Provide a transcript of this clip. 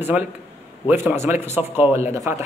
الزمالك؟ وقفت مع الزمالك في صفقة ولا دفعت؟